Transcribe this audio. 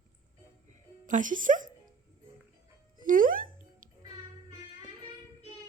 맛있어? 응?